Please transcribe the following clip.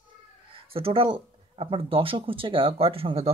So total আপনার দশক হচ্ছে কয়টা সংখ্যা?